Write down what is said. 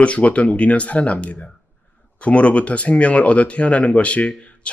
죽었던 우리는 살아납니다. 부모로부터 생명을 얻어 태어나는 것이.